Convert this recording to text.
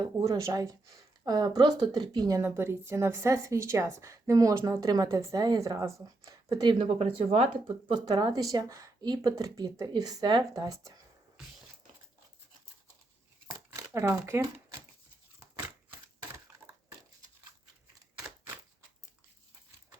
Урожай. Просто терпіння наберіться на все свій час. Не можна отримати все і зразу. Потрібно попрацювати, постаратися і потерпіти, і все вдасться. Раки.